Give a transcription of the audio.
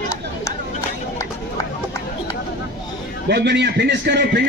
बहुत बढ़िया, फिनिश करो, फिनिश।